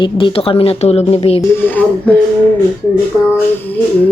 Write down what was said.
Dito kami natulog ni baby. Hindi pa.